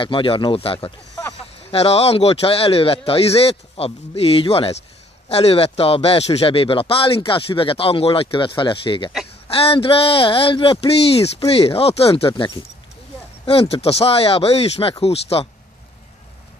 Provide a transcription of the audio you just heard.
Magyar nótákat. Erre a angol csaj elővette a izét, így van ez. Elővette a belső zsebéből a pálinkás üveget, angol nagykövet felesége. Endre, Endre, please, please. Ott öntött neki. Öntött a szájába, ő is meghúzta.